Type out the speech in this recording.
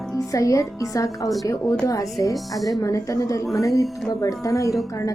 ಈ ಸೈಯದ್ ಇಸಾಕ್ ಅವ್ರಿಗೆ ಓದೋ ಆಸೆ, ಆದರೆ ಮನೆಯಲ್ಲಿ ತುಂಬ ಬಡತನ ಇರೋ ಕಾರಣ.